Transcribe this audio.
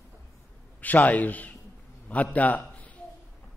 Şair, hatta.